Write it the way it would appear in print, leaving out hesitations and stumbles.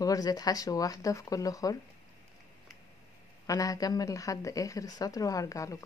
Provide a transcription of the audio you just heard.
غرزة حشو واحدة في كل خرم. أنا هكمل لحد آخر السطر وهرجع لكم.